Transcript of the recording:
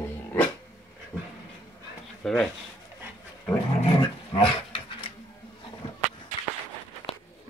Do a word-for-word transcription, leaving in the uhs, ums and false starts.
Correct.